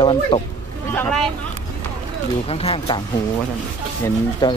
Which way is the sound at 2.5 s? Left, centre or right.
Centre.